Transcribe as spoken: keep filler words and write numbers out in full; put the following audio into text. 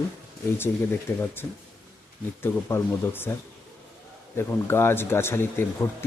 H এমকে দেখতে পাচ্ছেন, Nityagopal modak sir. দেখুন, গাছ গাছালিতে ভর্তি।